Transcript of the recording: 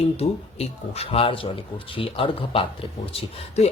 কিন্তু এই কোষার জলে করছি, অর্ঘ্যপাত্রে করছি। তো এই